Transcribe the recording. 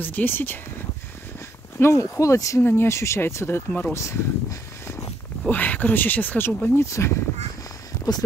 10. Ну, холод сильно не ощущается, вот этот мороз. Ой, короче, сейчас схожу в больницу. После